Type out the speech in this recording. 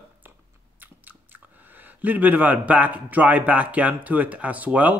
A little bit of a dry back end to it as well.